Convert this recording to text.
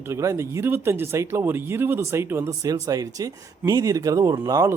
இருக்கிறோம். இந்த 25 சைட்டில் ஒரு 20 சைட் வந்து சேல்ஸ் ஆயிருச்சு. மீதி இருக்கிறது ஒரு 4.